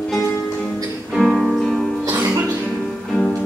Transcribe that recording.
(no speech)